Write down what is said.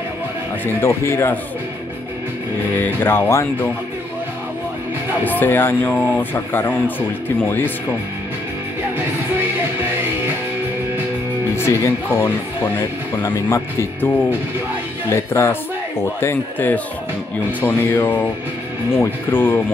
Haciendo giras, grabando. Este año sacaron su último disco y siguen con la misma actitud, letras potentes y un sonido muy crudo.